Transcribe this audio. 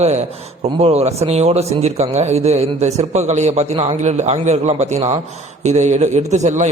ரொம்ப ரசனையோடு செஞ்சுருக்காங்க. இந்த சிற்பக்கலையை பார்த்தீங்கன்னா ஆங்கிலேயர்கள்லாம் பார்த்தீங்கன்னா இதை எடுத்து செல்லலாம்.